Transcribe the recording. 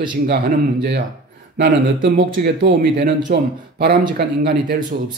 것인가 하는 문제야. 나는 어떤 목적에 도움이 되는 좀 바람직한 인간이 될 수 없.